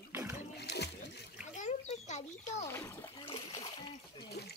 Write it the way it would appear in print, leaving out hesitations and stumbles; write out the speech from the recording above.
Agarra un pescadito.